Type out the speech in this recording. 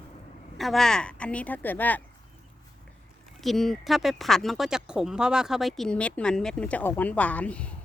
เอาว่าอันนี้ถ้าเกิดว่า กินถ้าไปผัดมันก็จะขม เพราะว่าเขาไปกินเม็ดมันเม็ดมันจะออกหวานหวาน